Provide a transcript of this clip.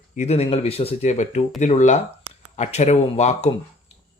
ഇത് നിങ്ങൾ വിശ്വസിച്ചേ പറ്റൂ. ഇതിലുള്ള അക്ഷരവും വാക്കും.